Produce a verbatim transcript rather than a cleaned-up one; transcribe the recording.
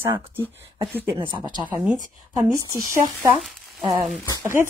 Resahako ty, fa ty tena zavatra hafa mihitsy, fa misy t-shirt reto.